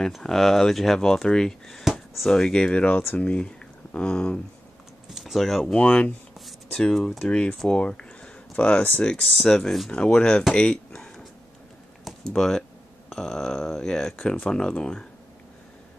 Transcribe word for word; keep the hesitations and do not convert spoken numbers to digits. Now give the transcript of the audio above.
Uh, I let you have all three, so he gave it all to me. Um, so I got one, two, three, four, five, six, seven. I would have eight, but uh, yeah, I couldn't find another one.